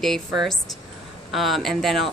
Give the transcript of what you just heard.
Day first, and then I'll